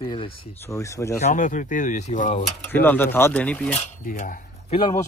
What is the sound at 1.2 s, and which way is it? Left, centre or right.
Speech, left.